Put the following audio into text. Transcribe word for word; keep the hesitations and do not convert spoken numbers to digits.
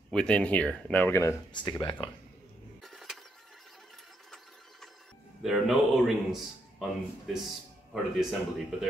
within here. Now we're gonna stick it back on. There are no O-rings on this part of the assembly, but there